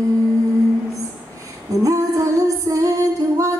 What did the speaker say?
And as I listen to what